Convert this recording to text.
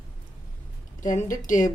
2 table.